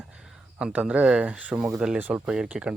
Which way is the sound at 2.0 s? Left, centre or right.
Right.